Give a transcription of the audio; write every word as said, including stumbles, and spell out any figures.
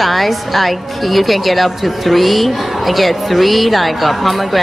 Size, like you can get up to three. I get three like a pomegranate.